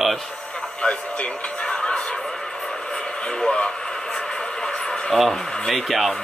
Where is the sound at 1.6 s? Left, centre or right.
Left.